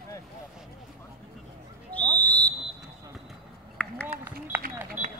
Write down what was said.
Žmogus nieko negali.